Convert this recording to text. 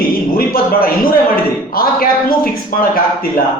120 ಬೇಡ, 200 ಮಾಡಿದಿರಿ, ಆ ಕ್ಯಾಪ್ನು ಫಿಕ್ಸ್ ಮಾಡಕ್ ಆಗ್ತಿಲ್ಲ.